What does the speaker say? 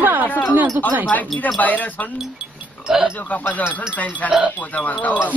भाइ किन बाहिर छन्, जो कपा छन्, चाहिन्छ।